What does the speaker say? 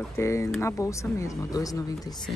Ter na bolsa mesmo, ó, 2,97.